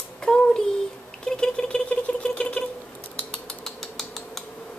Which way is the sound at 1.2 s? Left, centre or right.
Centre.